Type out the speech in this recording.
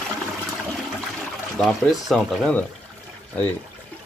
Dá uma pressão, tá vendo? Aí.